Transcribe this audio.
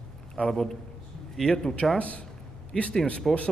Alebo je tu čas istým spôsobom.